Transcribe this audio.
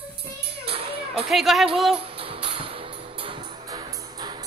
Okay, go ahead, Willow.